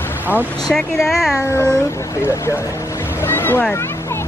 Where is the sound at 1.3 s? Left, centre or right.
Left.